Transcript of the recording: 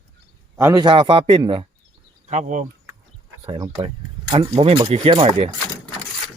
อนุชาฟ้าปิ้นเหรอ ครับผม ใส่ลงไป อันบ่มีบักขี้เคี้ยหน่อยดิ